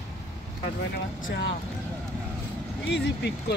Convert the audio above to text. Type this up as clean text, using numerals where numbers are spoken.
বাচ্চা easy pick.